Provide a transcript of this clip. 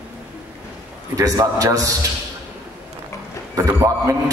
It is not just the department.